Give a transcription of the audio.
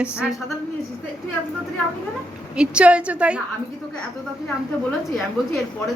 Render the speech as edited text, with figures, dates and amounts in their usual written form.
হ্যাঁ, সাদাটা নিয়ে এসেছিস। তুই এত তাড়াতাড়ি আনলি কেন? ইচ্ছা হয়েছে তাই। না, আমি কি তোকে এত তাড়াতাড়ি আনতে বলেছি? আমি বলছি এরপরে।